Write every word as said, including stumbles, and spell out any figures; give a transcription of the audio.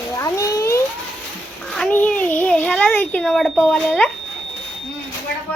आणि आणि हे- हे- ह्याला द्यायची ना वडापाववाल्याला.